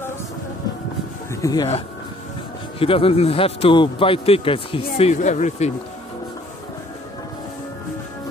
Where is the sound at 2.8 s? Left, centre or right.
Left.